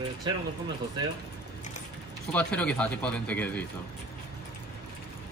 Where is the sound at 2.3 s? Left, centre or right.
Centre.